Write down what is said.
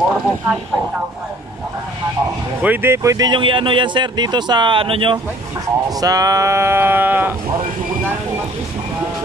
Pwede yung i-ano yan, sir, dito sa ano nyo? Sa.